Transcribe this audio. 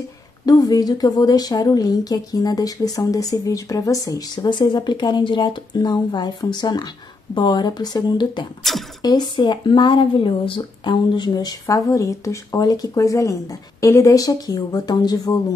Do vídeo que eu vou deixar o link aqui na descrição desse vídeo para vocês. Se vocês aplicarem direto, não vai funcionar. Bora pro segundo tema. Esse é maravilhoso, é um dos meus favoritos, olha que coisa linda. Ele deixa aqui o botão de volume.